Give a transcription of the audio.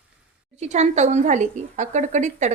मिरची छान तळून झाली की हा कडकडीत तडका.